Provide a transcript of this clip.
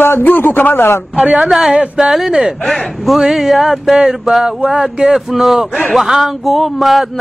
Guurku kama dhalan. Aryaadhaha heestaaline gu'iya dayrba waa geefno waxaan gumaadna.